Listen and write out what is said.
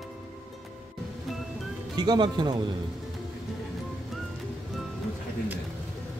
기가 막히게 나오잖아요. 잘 됐네.